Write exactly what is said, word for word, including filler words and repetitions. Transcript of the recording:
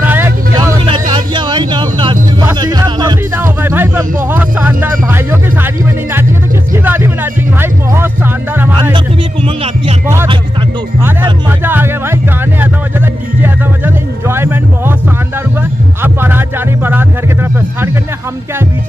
आया कि क्या नचा दिया भाई, नाम नाचते पसीना पसीना हो गए भाई, पर बहुत शानदार। भाइयों की शादी में नहीं नाचेंगे तो किसकी शादी में नाचेंगे भाई। बहुत शानदार हमारा अंदर से भी एक उमंग आती है, बहुत। अरे मजा आ गया भाई, गाने ऐसा बजा था, डीजे ऐसा बजा था, एंजॉयमेंट बहुत शानदार हुआ। अब बारात जा रही, बारात घर की तरफ प्रस्थान करने। हम क्या है बीच।